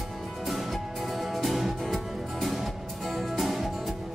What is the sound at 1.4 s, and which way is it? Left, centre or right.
Music, centre.